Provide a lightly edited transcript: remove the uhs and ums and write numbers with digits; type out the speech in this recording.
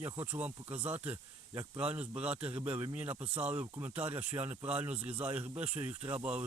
Я хочу вам показати, як правильно збирати гриби. Ви мені написали в коментарях, що я неправильно зрізаю гриби, що їх треба.